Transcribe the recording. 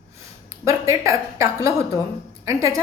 बरं, ते टाकलं होतं आणि त्याच्या.